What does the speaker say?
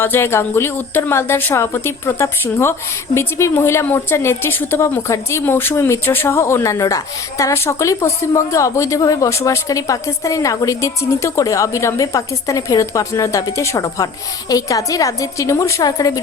অজয় গাঙ্গুলি, উত্তর মালদার সভাপতি প্রতাপ সিংহ, বিজেপি মহিলা মোর্চার নেত্রী সুতপা মুখার্জি, মৌসুমী মিত্র সহ অন্যান্যরা। তারা সকলেই পশ্চিমবঙ্গে অবৈধভাবে বসবাসকারী পাকিস্তানি নাগরিকদের চিহ্নিত করে অবিলম্বে পাকিস্তানে ফেরত পাঠানোর দাবিতে সরব হন। এই কাজে রাজ্যের তৃণমূল সরকারের।